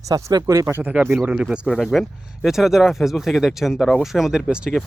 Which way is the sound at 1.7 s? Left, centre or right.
Centre.